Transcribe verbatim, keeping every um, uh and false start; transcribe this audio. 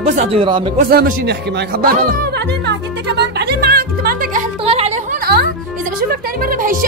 بس اعطيني رقمك، بس اهم شيء اني احكي معك حباب. آه بعدين معك انت كمان، بعدين معك انت ما عندك أهل تغار عليهم؟ آه إذا بشوفك ثاني مرة بهي.